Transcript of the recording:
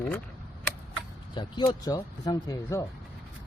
자, 끼웠죠. 그 상태에서.